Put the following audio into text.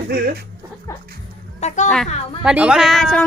ตะกร้อขาวมาก สวัสดีค่ะช่อง